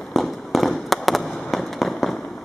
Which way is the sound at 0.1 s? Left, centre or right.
Centre.